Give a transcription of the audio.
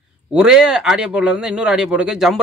ஒரே ஆடியோ போர்டில் இருந்து இன்னொரு ஆடியோ போர்டுக்கு ஜம்ப்.